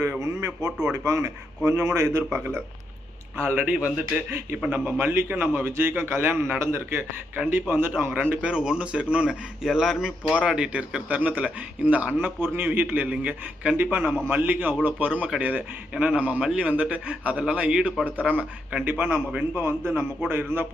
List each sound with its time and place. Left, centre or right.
0.2 s a man's voice: right
3.5 s a man's voice: right
4.3 s a man's voice: right; by 9.3 s centre
9.6 s a man's voice: centre
16.4 s a man's voice: centre; by 20.7 s right